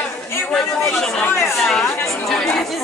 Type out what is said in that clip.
It would have been quieter.